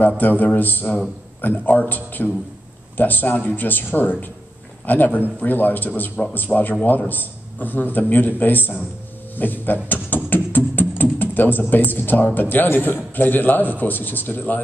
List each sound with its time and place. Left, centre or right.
0.2 s a man's voice: left